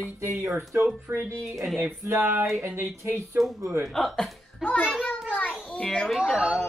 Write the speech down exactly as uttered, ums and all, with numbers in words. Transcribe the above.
They are so pretty and they fly and they taste so good. Oh. Oh, I know what. Here we go.